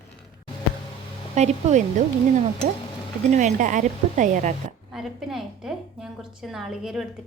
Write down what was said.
പരിപ്പ് വെന്തു. ഇനി നമുക്ക് ഇതിനു വേണ്ട അരപ്പ് തയ്യാറാക്കാം. അരപ്പിനായിട്ട് ഞാൻ കുറച്ച് നാളികേരം എടുത്തിട്ടുണ്ട്.